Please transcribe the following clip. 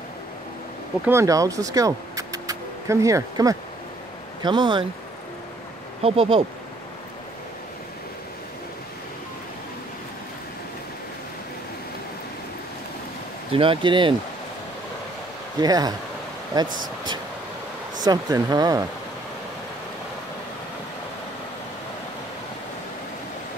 Well, come on, dogs. Let's go. Come here. Come on. Come on. Hope, hope, hope. Do not get in. Yeah, that's something, huh?